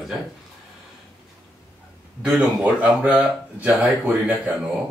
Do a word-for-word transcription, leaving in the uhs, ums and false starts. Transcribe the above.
যায়। দুই নম্বর, আমরা যাহাই করি না কেন।